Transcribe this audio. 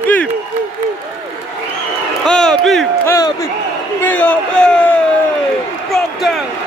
Habib! Habib! Habib! Big up! Hey! From town!